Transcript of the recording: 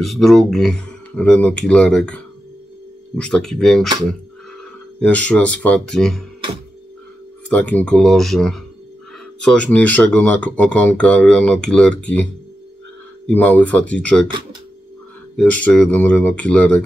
Jest drugi renokilerek, już taki większy. Jeszcze raz Fati w takim kolorze. Coś mniejszego na okonka renokillerki i mały faticzek. Jeszcze jeden renokilerek.